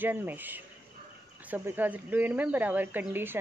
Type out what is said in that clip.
Mesh. So because do you remember our condition?